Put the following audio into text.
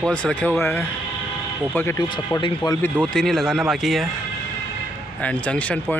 Poles रखे हुए हैं, ऊपर के ट्यूब सपोर्टिंग पोल भी 2-3 ही लगाना बाकी है। And junction point.